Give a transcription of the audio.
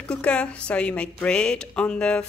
Koeke, so you make bread on the